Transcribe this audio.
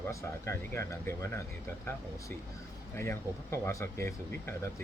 Suddhāvāsakāyikānaṃ devānaṃ etadahosi: Ayaṃ kho bhagavā sakkesu viharati